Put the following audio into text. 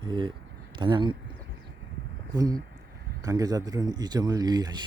단양군 관계자들은 이 점을 유의하시.